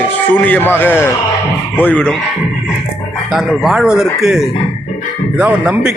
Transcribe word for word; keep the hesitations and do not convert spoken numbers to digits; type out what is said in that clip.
சூனியமாக போய்விடும். தாங்கள் வாழ்வதற்கு ஏதாவது ஒரு நம்பிக்கை.